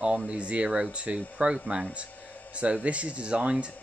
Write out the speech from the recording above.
On the Zero2 probe mount. So this is designed